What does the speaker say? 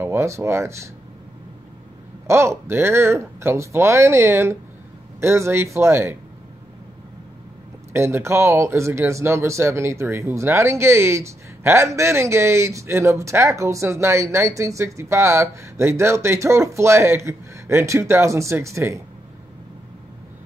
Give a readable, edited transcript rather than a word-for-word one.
Watch, watch. Oh, there comes flying in is a flag. And the call is against number 73, who's not engaged, hadn't been engaged in a tackle since 1965. They throw the flag in 2016.